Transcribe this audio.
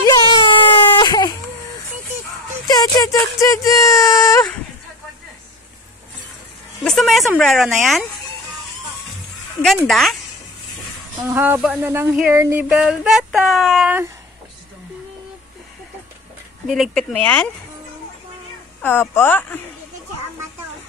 Yay! Chu, chu, chu, chu, chu. Gusto mo yung sombrero na yan? Ganda? Ang haba na ng hair ni Velveta. Liligpit mo yan? Opo.